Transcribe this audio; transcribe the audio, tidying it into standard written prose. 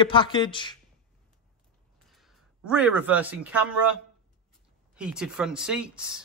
Package, rear reversing camera, heated front seats.